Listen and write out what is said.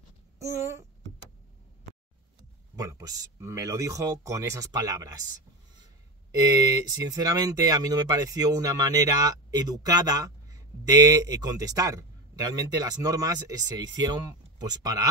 Bueno, pues me lo dijo con esas palabras. Sinceramente, a mí no me pareció una manera educada de contestar. Realmente las normas se hicieron pues para